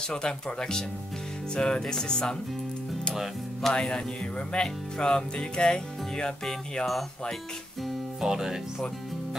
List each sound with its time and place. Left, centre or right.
0.1 s speech: left
3.7 s speech: left
8.2 s speech: centre